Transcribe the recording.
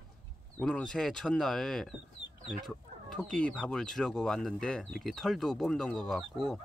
오늘은 새해 첫날 토끼 밥을 주려고 왔는데 이렇게 털도 뽑는 것 같고.